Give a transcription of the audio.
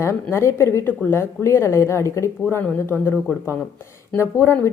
நிறைய பேர் வீட்டுக்குள்ளே குளியலறையில் அடிக்கடி பூரான் வந்து தொந்தரவு கொடுப்பாங்க. இந்த பூரான்.